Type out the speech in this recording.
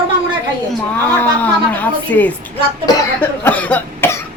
মা মনে হয় খাইয়েছে। আমার বাপ মা আমাকে আমার হাত কোনোদিন শেষ। রাত্রেবেলা ভাত করে খাওয়ায়নি।